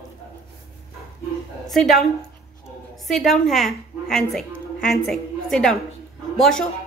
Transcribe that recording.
Sit down, sit down. হ্যাঁ, handshake, handshake, sit down, বসো।